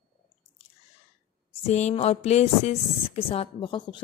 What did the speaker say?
Same और places के साथ बहुत खूबसूरत।